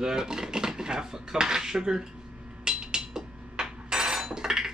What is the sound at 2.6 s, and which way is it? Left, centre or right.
Hammer, right.